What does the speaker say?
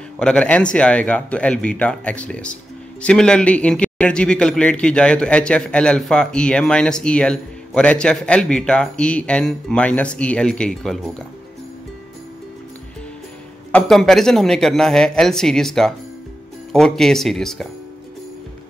और अगर एन से आएगा तो L beta X-rays. Similarly इनकी एनर्जी भी कैलकुलेट की जाए तो HF L alpha E M minus E L और HF L beta E N minus E L के इक्वल होगा। अब कंपैरिजन हमने करना है एल सीरीज़ का और के सीरीज़ का।